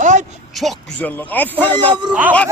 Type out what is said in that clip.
Çok güzel lan. Aferin lan.